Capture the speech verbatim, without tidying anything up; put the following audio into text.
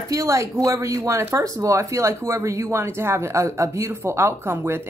I feel like whoever you wanted, first of all, I feel like whoever you wanted to have a, a beautiful outcome with.